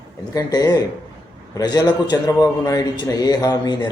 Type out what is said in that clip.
ఎందుకంటే ప్రజలకు చంద్రబాబు నాయుడు ఇచ్చిన ఏ హామీ